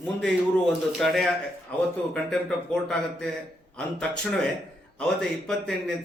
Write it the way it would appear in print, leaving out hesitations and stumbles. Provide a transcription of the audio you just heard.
ಮುಂದೆ ಇವರು ಒಂದು ತಡೆ, ಅವತ್ತು contempt of court ಆಗುತ್ತೆ ಅಂದ ತಕ್ಷಣವೇ ಅವತ್ತೇ 28ನೇ.